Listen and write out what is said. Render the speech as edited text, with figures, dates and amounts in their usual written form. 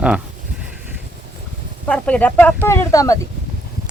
പറപ്പിക്കട്ടെ. അപ്പം എടുത്താൽ മതി.